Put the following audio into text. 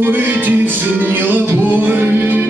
Вытеснила боль.